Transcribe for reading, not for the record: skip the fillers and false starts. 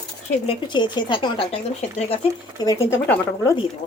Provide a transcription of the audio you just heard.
সেগুলো একটু চেয়ে চেয়ে থাকে। আমার ডালটা একদম সেদ্ধ হয়ে গেছে। এবার কিন্তু আমি টমেটোগুলো দিয়ে দেবো।